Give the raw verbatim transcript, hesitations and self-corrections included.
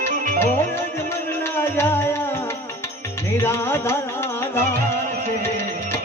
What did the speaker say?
હોય જ મન ના જાયા, નિરાધાર આધાર છે.